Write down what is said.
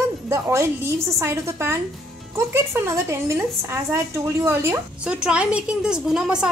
The oil leaves the side of the pan. Cook it for another 10 minutes as I had told you earlier. So try making this bhuna masala